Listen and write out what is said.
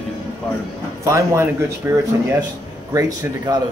Part of it. Fine wine and good spirits, and yes, great Sindicato